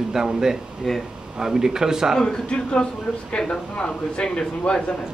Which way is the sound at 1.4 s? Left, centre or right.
Centre.